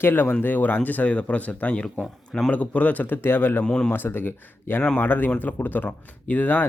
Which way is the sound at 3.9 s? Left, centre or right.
Left.